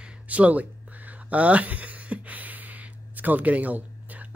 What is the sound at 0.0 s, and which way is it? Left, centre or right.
Speech, right.